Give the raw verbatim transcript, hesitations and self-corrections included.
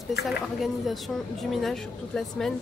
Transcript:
Spéciale organisation du ménage sur toute la semaine.